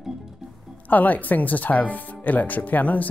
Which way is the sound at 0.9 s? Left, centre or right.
Left.